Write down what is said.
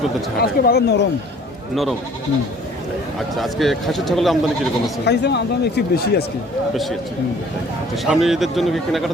চলতেছে হাটে? আজকে বাজার নরম। নরম। আচ্ছা, আজকে খাসির ছাগলের আমদানি কিরকম আছে? খাইছে আমদানি একটু বেশি আজকে। বেশি আছে। আচ্ছা, সামনে ঈদের জন্য কি কেনাকাটা?